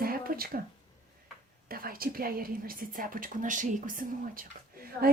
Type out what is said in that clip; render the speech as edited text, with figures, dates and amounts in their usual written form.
Цепочка? Давай чіпляй Яриночці цепочку на шийку, синочок.